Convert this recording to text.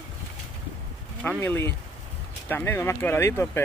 Family. Está medio más quebradito, pero.